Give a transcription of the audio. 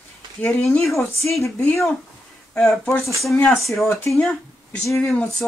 Jer je njihov cilj bio, pošto sam ja sirotinja, živim od